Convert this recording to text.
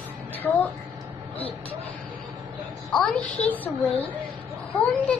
To it. On his way home, the